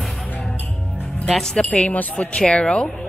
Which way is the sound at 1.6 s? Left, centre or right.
Left.